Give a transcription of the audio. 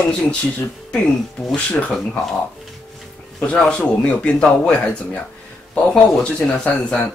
用性其实并不是很好啊，不知道是我没有变到位还是怎么样。包括我之前的33。